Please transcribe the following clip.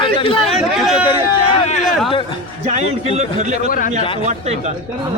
Giant killer ठरले का तुम्ही, असं वाटतंय का?